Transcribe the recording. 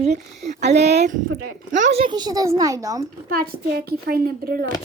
Ale Poczekaj. no może jakieś się też znajdą. Patrzcie, jaki fajny bryloczek.